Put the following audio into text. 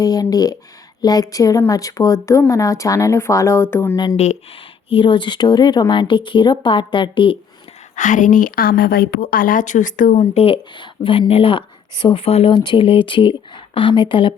చేయండి. లైక్ చేయడం మర్చిపోవద్దు. మన ఛానల్ని ఫాలో అవుతూ ఉండండి. ఈరోజు story romantic hero part 30. Harini ఆమె వైపు అలా చూస్తూ ఉంటే వెన్నెల సోఫాలోంచి లేచి ఆమె తల.